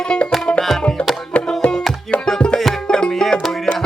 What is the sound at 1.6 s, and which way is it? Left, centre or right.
Music, centre.